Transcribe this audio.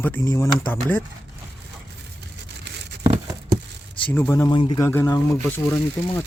Ba't iniwan ng tablet? Sino ba naman hindi gaganahang magbasura nito mga